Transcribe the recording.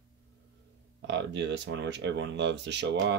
I'll do this one, which everyone loves to show off.